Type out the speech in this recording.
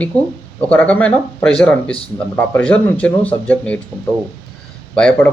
నీకు ఒక రకమైన ప్రెషర్ అనిపిస్తుంది అనమాట. ఆ ప్రెషర్ నుంచే నువ్వు సబ్జెక్ట్ నేర్చుకుంటావు. భయపడ.